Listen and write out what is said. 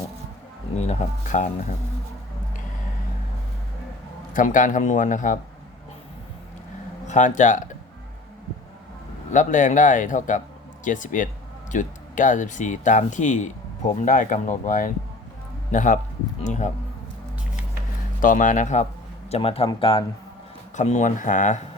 นี่นะครับคานนะครับ ทำการคำนวณนะครับ คานจะ รับแรงได้เท่ากับ 71.94 ตามที่ผมได้กำหนดไว้ นะครับนี่ครับ ต่อมานะครับจะมาทำการ คำนวณหา